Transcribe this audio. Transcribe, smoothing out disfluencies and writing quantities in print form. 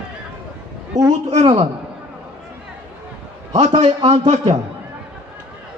Uhud Önalan. Hatay Antakya.